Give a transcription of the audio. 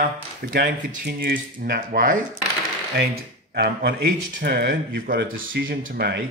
The game continues in that way, and on each turn, you've got a decision to make.